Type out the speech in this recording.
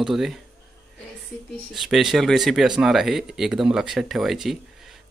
होतो ते. Recipe. Special recipe असणार आहे, एकदम लक्षात ठेवायची.